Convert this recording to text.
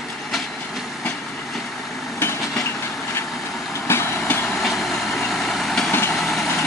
(no speech)